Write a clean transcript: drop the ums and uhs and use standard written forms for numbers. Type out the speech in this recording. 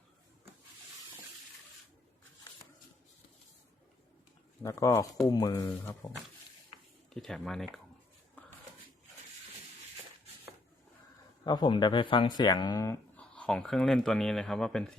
แล้วก็คู่มือครับผม ที่แถมมาในกล่อง ครับผมเดี๋ยวไปฟังเสียงของเครื่องเล่นตัวนี้เลยครับว่าเป็น